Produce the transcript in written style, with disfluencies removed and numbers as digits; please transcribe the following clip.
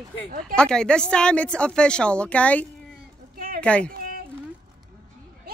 Okay, this time it's official, okay? Okay.